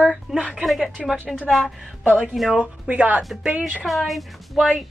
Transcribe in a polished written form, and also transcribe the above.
Not gonna get too much into that, but like, you know, we got the beige kind, white,